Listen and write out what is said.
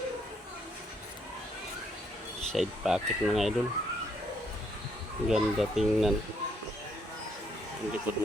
Side pocket, mga idol. Ganda tingnan. Ang likod.